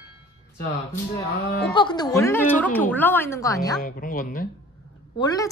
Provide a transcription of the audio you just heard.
자, 근데 오빠 근데 원래 저렇게 올라와 있는 거 아니야? 어, 그런 거 같네. 원래.